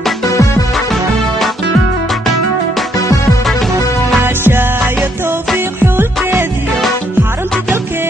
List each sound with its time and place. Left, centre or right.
4.2 s music: right